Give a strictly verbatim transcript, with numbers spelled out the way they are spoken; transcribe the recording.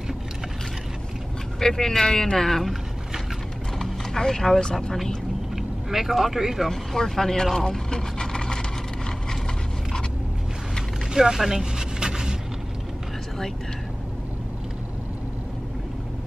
If you know, you know. I wish I was that funny. Make an alter ego. Or funny at all. You are funny. Why is it like that?